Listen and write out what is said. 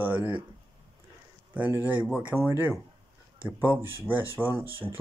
But end of the day, what can we do? The pubs, restaurants and